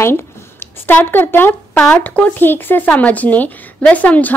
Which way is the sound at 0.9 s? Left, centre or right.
Left.